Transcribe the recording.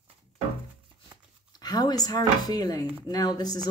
How is Harry feeling now this is